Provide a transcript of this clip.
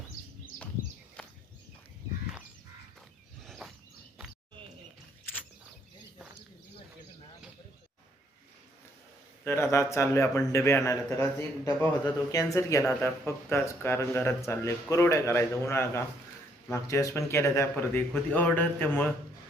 तर आता आज चाललोय आपण डबे आणायला. तर आज एक डबा होता तो कॅन्सल केला आता फक्त आज, कारण घरात चालले कुरवड्या करायचं उन्हाळा का. मागच्या वेळेस पण केल्या त्या, परत एक होती ऑर्डर, त्यामुळं.